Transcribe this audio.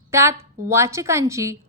त्यात वाचकांची.